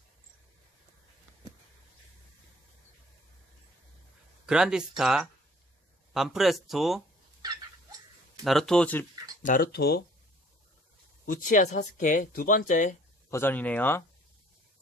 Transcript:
그란디스타, 반프레스토, 나루토 우치하 사스케 두 번째 버전이네요.